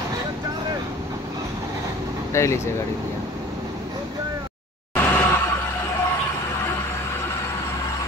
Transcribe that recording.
टाइलिश है गाड़ी।